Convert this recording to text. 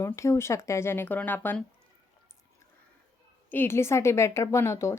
ठेवू शकता, जेणेकरून आपण इडलीसाठी बॅटर बनवतो.